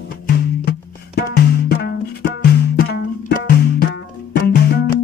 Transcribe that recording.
(no speech)